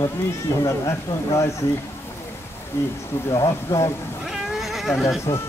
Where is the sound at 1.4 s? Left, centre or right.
Left.